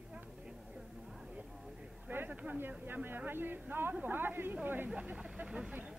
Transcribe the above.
Og så kom jeg, jamen jeg har lige. Nå, du har lige på hende.